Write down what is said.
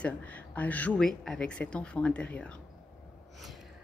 à jouer avec cet enfant intérieur.